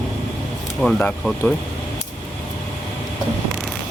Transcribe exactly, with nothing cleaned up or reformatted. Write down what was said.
तुम्हाला दाखवतोय.